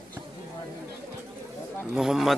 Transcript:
Mohammad.